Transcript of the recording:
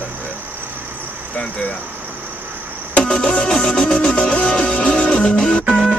Don't do it. Don't do that.